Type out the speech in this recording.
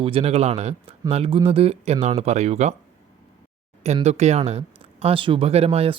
സൂചനകളാണ് നൽകുന്നത് എന്നാണ് പറയുക. എന്തൊക്കെയാണ് ആ ശുഭകരമായ